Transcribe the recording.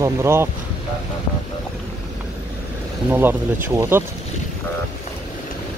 Арзаныраак унаалар деле чыгып атат.